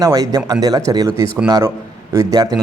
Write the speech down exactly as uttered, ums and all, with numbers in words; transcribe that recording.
వైద్యం అందేలా చర్యలు తీసుకున్నారు. విద్యార్థినుల.